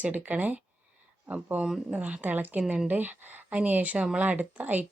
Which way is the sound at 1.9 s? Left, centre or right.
Right.